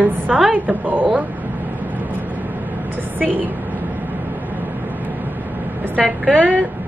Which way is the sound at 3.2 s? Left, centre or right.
Right.